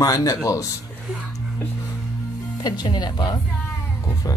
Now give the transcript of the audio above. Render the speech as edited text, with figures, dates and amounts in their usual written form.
My nipples. Pinching your nipple. Go for it.